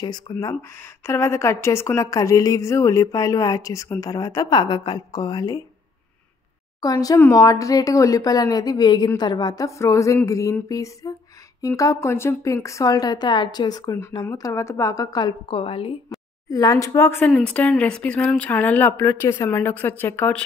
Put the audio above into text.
చేసుకుందాం. తర్వాత కట్ చేసుకున్న కర్రీ లీవ్స్, ఉల్లిపాయలు యాడ్ చేసుకున్న తర్వాత బాగా కలుపుకోవాలి. కొంచెం మోడరేట్గా ఉల్లిపాయలు అనేది వేగిన తర్వాత frozen green peas ఇంకా కొంచెం పింక్ సాల్ట్ అయితే యాడ్ చేసుకుంటున్నాము. తర్వాత బాగా కలుపుకోవాలి. Lunch box and instant recipes మనం ఛానల్లో అప్లోడ్ చేసామండి, ఒకసారి చెక్అవుట్.